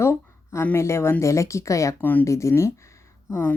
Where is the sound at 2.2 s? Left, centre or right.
Left.